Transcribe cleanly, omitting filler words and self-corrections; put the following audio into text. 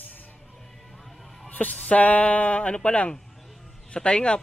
So sa ano pa lang, sa tainga.